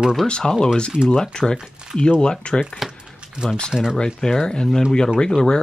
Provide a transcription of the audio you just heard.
Reverse holo is Eelektrik, if I'm saying it right there. And then we got a regular rare.